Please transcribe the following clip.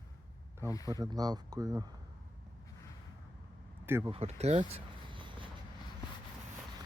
Там перед лавкою типу фортеця.